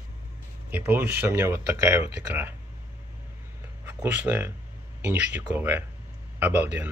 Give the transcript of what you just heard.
И получится у меня вот такая вот икра. Вкусная и ништяковая. Обалденная.